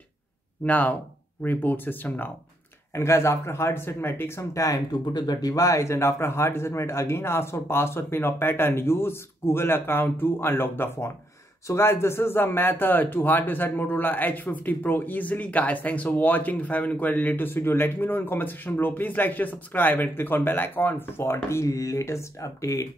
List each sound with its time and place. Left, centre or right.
0.7 s speech: centre
2.9 s a man's voice: left
5.1 s a man's voice: left